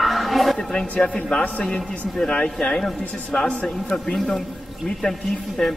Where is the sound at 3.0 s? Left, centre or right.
Left.